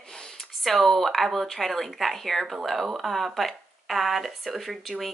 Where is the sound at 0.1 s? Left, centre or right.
Left.